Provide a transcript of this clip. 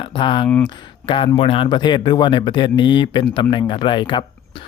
ทางการบริหารประเทศหรือว่าในประเทศนี้เป็นตำแหน่งอะไรครับ